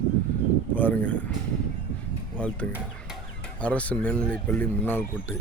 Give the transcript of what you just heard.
பாருங்கள், வாழ்த்துங்க. அரசு மேல்நிலைப்பள்ளி முன்னாள் கோட்டை.